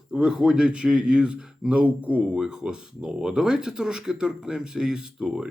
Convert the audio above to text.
Виходячи із наукових основ. А давайте трошки торкнемося історії.